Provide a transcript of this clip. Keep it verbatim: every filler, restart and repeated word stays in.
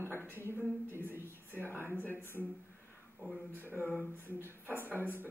Aktiven, die sich sehr einsetzen und äh, sind fast alles.